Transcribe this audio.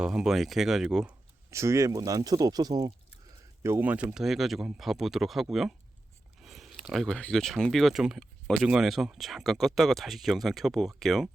한번 이렇게 해가지고 주위에 뭐 난초도 없어서 요거만 좀 더 해가지고 한번 봐보도록 하고요. 아이고야, 이거 장비가 좀 어중간해서 잠깐 껐다가 다시 영상 켜볼게요.